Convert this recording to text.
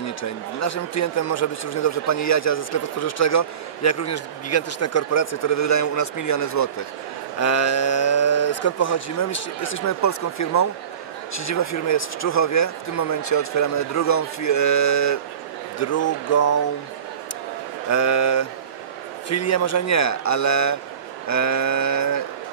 Ograniczeń. Naszym klientem może być równie dobrze pani Jadzia ze sklepu spożywczego, jak również gigantyczne korporacje, które wydają u nas miliony złotych. Skąd pochodzimy? Jesteśmy polską firmą. Siedziba firmy jest w Człuchowie. W tym momencie otwieramy drugą filię, może nie, ale